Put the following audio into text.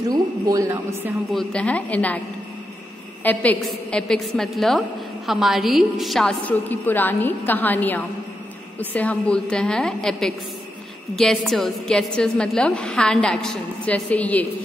Through बोलना, उससे हम बोलते हैं enact. Epics, epics मतलब हमारी शास्त्रों की पुरानी कहानियाँ, उसे हम बोलते हैं epics. Gestures, gestures मतलब हैंड एक्शंस, जैसे ये।